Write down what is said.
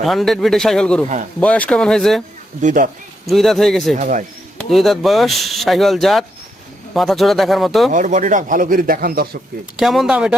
100 বিটে শাহিওয়াল গরু। হ্যাঁ। বয়স কেমন হয়েছে? দুই দাঁত। দুই দাঁত হয়ে গেছে। হ্যাঁ ভাই। দুই দাঁত বয়স, শাহিওয়াল জাত, মাথা চোরা দেখার মতো। ঘর বডিটা ভালো করে দেখান দর্শককে। কেমন দাম এটা?